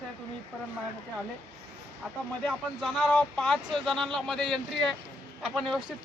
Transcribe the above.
तुम्ही इथपर्यंत माझ्यासाठी आले. आता मध्ये आपण जाणार आहोत, 5 जणांना मध्ये एंट्री आहे. आपण व्यवस्थित.